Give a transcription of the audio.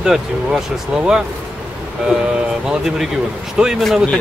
Дать ваши слова молодым регионам. Что именно вы хотите?